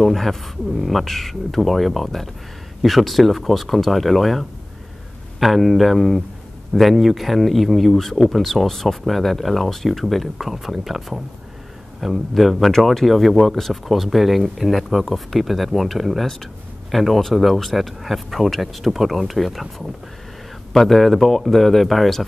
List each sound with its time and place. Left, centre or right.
0.0 s speech: centre